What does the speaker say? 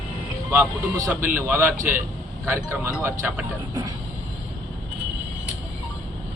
మా కుటుంబ సభ్యుల్ని ఓదార్చే కార్యక్రమాన్ని వారు చేపట్టారు.